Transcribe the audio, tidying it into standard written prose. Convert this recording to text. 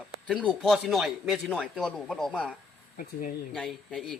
ถึงลูกพ่อสิน้อยแม่สิน้อย แต่ว่าลูกมันออกมา มันสิใหญ่เอง ใหญ่ใหญ่เอง